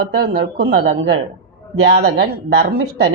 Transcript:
നിൽക്കുന്നതെങ്കിൽ ജാതകൻ ധർമ്മിഷ്ഠനും.